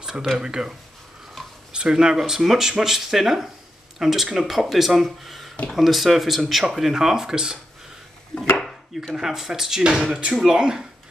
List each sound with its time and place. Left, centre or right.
0.0 s a sound: centre
0.4 s speech: centre
2.1 s speech: centre
8.4 s chopping: centre
9.1 s speech: centre